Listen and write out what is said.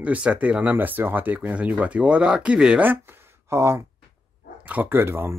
Ősszel télen nem lesz olyan hatékony ez a nyugati oldal, kivéve, ha köd van.